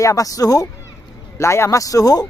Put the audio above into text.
ইয়ামাসসুহু।